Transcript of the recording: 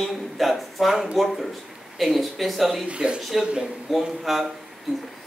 That farm workers, and especially their children, won't have to